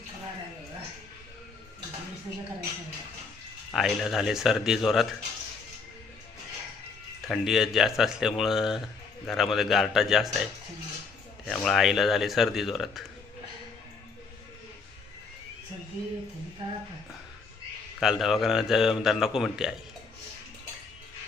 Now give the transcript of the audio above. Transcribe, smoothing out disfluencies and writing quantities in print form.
करायला बाबा. पूजा करायचं. आईला झाले सर्दी जोरात. थंडी जास्त असल्यामुळं घरामध्ये गारठा जास्त आहे, त्यामुळं आईला झाले सर्दी जोरात. सर्दी, थंडी, ताप. काल दवाखान्यात जाऊया म्हणताना नको म्हणते आई.